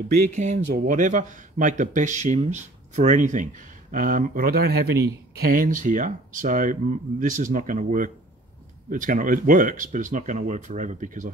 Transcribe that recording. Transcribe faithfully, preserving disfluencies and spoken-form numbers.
Beer cans or whatever make the best shims for anything. Um, but I don't have any cans here, so this is not gonna work. It's gonna, it works, but it's not gonna work forever because I've